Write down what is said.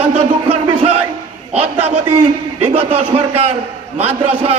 অত্যন্ত দুঃখের বিষয়, অদ্যাবধি বিগত সরকার মাদ্রাসা।